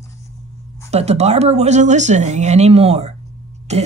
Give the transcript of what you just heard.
But the barber wasn't listening anymore.